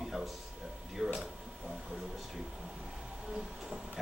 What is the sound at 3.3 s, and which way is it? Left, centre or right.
Train, centre.